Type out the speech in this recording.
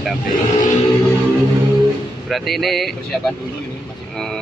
Berarti ini dipersiapkan dulu ini masih.